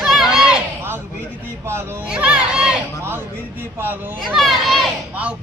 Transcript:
మాకు వీధి దీపాలు, మాకు వీధి దీపాలు, మాకు.